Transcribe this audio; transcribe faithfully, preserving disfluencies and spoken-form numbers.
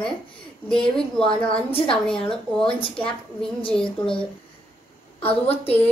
David Warner അഞ്ച് തവണയാണ് orange cap win ചെയ്തിട്ടുള്ളത്. അറുപത്തേഴ്.